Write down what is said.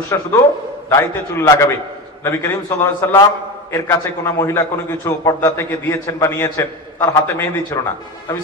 শুধু দাড়িতে চুল লাগাবে। নবী করিম সাল্লাল্লাহু আলাইহি সাল্লাম এর কাছে কোনো মহিলা কোনো কিছু পর্দা থেকে দিয়েছেন বা নিয়েছেন, তার হাতে মেহেদি ছিল না। নবী।